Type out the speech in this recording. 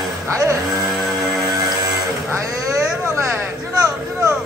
Aê! Aê, moleque! De novo, de novo!